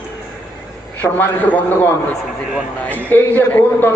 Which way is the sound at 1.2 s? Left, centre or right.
Left.